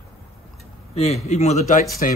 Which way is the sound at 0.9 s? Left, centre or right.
Centre.